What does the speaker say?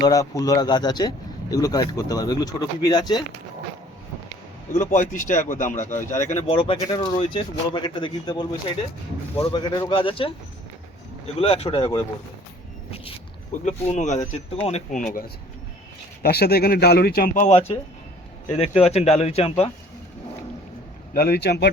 ফুল ধরা গাছ আছে, এগুলো কালেক্ট করতে পারবে। এগুলো ছোটো পিপির আছে, এগুলো 35 টাকা করে দাম রাখা হয়েছে। আর এখানে বড় প্যাকেটেরও রয়েছে, বড় প্যাকেটটা দেখিয়ে দিতে বলবো। এই সাইডে বড় প্যাকেটেরও গাছ আছে, এগুলো 100 টাকা করে পড়বে। ওইগুলো পুরনো গাছ আছে, এর থেকেও অনেক পুরনো গাছ। তার সাথে এখানে ডালুরি চাম্পাও আছে, এই দেখতে পাচ্ছেন ডালুরি চাম্পা, ডালুরি চাম্পা।